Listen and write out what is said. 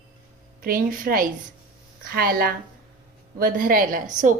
French fries खायला व धरायला सोपे.